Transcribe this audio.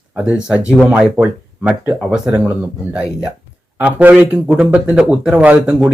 അതിൽ സജീവമായപ്പോൾ മറ്റ് അവസരങ്ങളൊന്നും ഉണ്ടായില്ല. അപ്പോഴേക്കും കുടുംബത്തിന്റെ ഉത്തരവാദിത്തം കൂടി.